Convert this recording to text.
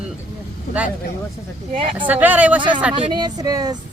सगळ्या रहिवाशासाठी. माननीय श्री.